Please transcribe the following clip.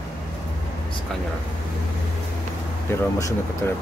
Сканера. Первая машина, которая